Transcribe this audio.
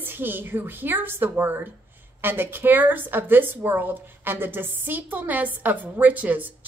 He who hears the word, and the cares of this world and the deceitfulness of riches